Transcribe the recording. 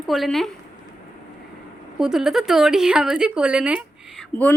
কোলে নে। পুতুলটা তো তোরই, আমি বলছি কোলে নে। বোন।